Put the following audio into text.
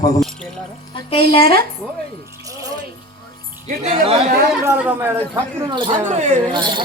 అక్కయ్యలారా.